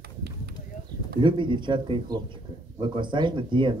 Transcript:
Любі дівчатка і хлопчики, ви класай надія.